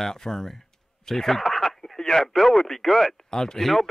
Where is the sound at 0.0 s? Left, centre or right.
Centre.